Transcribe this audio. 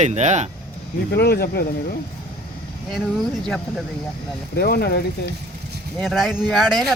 అయిందా? మీ పిల్లలు చెప్పలేదా మీరు? నేను ఊరు చెప్పలేదు అయ్యా. ఇప్పుడు ఏమన్నాడు అడిగితే? నేను రాయి, నువ్వు ఏడైనా.